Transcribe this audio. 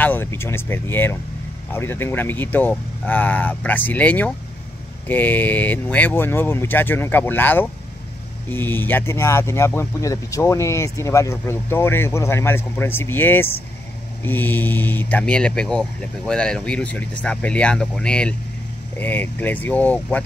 De pichones perdieron. Ahorita tengo un amiguito brasileño que es nuevo muchacho, nunca ha volado. Y ya tenía buen puño de pichones, tiene varios reproductores, buenos animales compró en CVS. Y también le pegó el adenovirus y ahorita estaba peleando con él. Les dio 4.